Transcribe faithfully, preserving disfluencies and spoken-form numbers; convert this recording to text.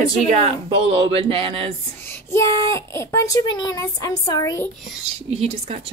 We got bolo bananas. Yeah, a bunch of bananas. I'm sorry. He just got